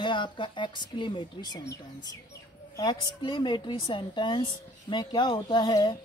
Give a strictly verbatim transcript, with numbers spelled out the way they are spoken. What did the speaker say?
है आपका exclamatory sentence. Exclamatory sentence में क्या होता है?